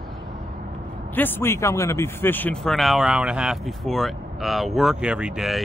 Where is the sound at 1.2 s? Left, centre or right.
Centre.